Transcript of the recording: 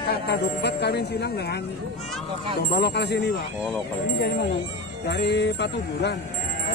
Tanduk 4 kawin silang dengan domba lokal sini, Pak. Oh, lokal. Ini dari mana? Dari Patuguran.